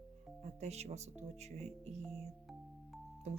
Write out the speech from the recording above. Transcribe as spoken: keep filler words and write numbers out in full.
те, що вас оточує, і тому